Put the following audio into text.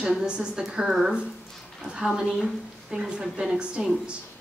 This is the curve of how many things have been extinct.